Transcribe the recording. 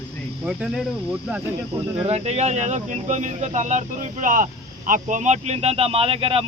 కొట్టలేడు ఓట్లు అసలుకే కొట్టలేడు. అంటే ఇక ఏదో కిందకో మీదకో తల్లాడుతున్నారు. ఇప్పుడు ఆ కోమట్లు ఇంతంత మా దగ్గర.